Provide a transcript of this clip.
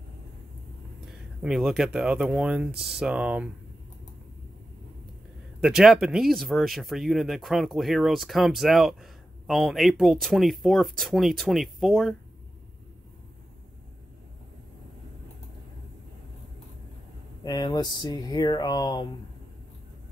Let me look at the other ones. The Japanese version for Eiyuden Chronicle Heroes comes out on April 24th, 2024. And let's see here.